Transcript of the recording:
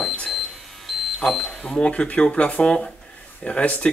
Hop, on monte le pied au plafond et restez.